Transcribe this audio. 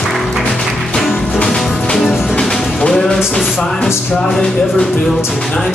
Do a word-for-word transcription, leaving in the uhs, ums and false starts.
Well, it's the finest car they ever built in.